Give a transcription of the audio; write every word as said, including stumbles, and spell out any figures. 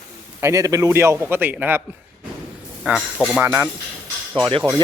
ไอเนี้ยจะเป็นรูเดียวปกตินะครับ อ่ะก็ประมาณนั้น ก็เดี๋ยวขออนุญาต